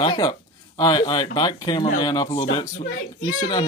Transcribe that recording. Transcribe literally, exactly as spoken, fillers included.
Back up. All right, all right. Back cameraman up a little bit. You sit down here.